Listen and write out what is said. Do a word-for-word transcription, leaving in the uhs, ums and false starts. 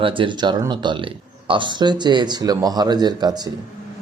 মহারাজের চরণতলে, আশ্রয় চেয়েছিল মহারাজের কাছে।